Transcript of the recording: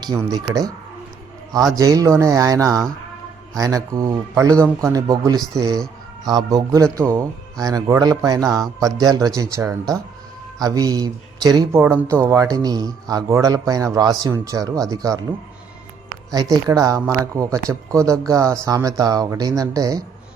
ఉంది ఇక్కడే. ఆ జైల్లోనే ఆయనకు పళ్ళు తోముకొని బొగ్గులు ఇస్తే ఆ బొగ్గులతో ఆయన గోడలపైన పద్యాలు రచించాడంట. అవి చెరిగిపోవడంతో వాటిని ఆ గోడలపైన వ్రాసి ఉంచారు అధికారులు. అయితే ఇక్కడ మనకు ఒక చెప్పుకోదగ్గ సామెత ఒకటి ఏంటంటే,